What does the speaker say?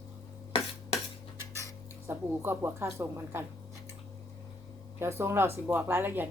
สบู่ก็บวกค่าส่งเหมือนกัน เดี๋ยวส่งเราสิบอกรายละเอียด